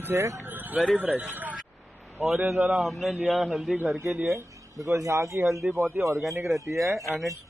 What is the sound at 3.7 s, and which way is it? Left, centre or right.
Speech, right.